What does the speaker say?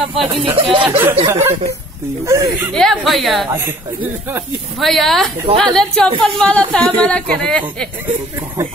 बहिनी के। ए भैया, भैया अरे चप्पल मारा था हमारा के रे।